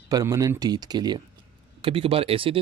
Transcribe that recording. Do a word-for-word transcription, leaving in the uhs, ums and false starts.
Permanent teeth के लिए। कभी कभार ऐसे।